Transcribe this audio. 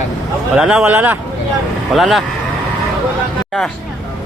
Wala na, wala na. Wala na.